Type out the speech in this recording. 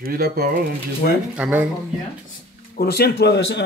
Je lis la parole de Jésus. Ouais. Amen. Colossiens 3, verset 1.